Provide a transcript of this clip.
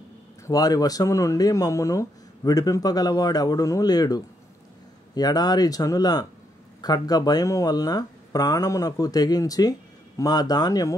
వారి వశము నుండి మమ్మును విడిపింపగలవాడెవడునూ లేడు. ఎడారి జనుల ఖడ్గ భయము వలన ప్రాణమునకు తెగించి మా ధాన్యము.